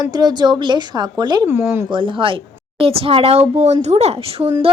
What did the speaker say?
মন্ত্র জপলে সকলের মঙ্গল হয়। এছাড়াও বন্ধুরা, সুন্দর।